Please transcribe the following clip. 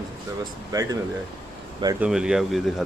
सकता, बस बेड मिल जाए, बेड तो मिल गया, आपको दिखा।